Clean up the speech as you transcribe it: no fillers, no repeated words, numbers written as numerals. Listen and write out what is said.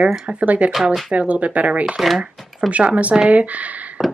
I feel like they'd probably fit a little bit better right here from Shop Miss A.